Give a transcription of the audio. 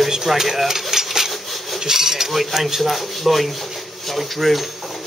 Just drag it up just to get it right down to that line that I drew.